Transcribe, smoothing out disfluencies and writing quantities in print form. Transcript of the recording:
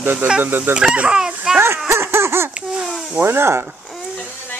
Dun, dun, dun, dun, dun, dun, dun. Why not?